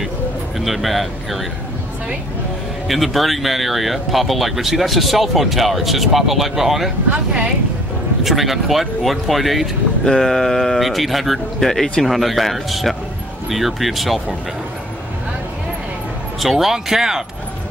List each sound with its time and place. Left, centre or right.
0.6 s speech: centre
2.9 s speech: centre
7.1 s speech: right
8.2 s speech: centre
16.3 s speech: centre